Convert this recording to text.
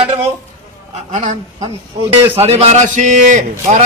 भाऊ. 1250, 12.